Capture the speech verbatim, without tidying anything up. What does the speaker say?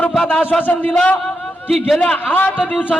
स्वरूपात आश्वासन दिलं की गेल्या आठ दिवसां.